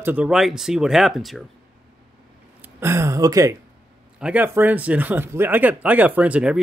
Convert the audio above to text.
To the right and see what happens here. Okay, I got friends in every